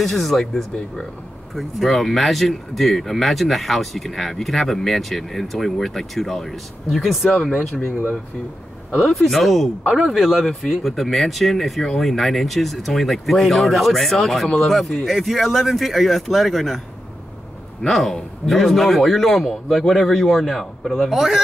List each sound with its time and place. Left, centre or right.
0.0 s speech: centre
7.7 s speech: left
9.1 s speech: centre
9.8 s speech: centre
10.4 s speech: centre
17.8 s speech: centre